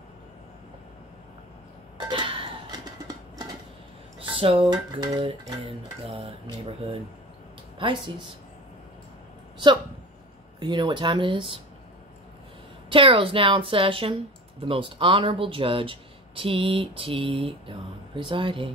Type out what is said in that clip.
So good in the neighborhood. Pisces. So, you know what time it is? Tarot's now in session. The most honorable judge, T.T. Dawn, presiding.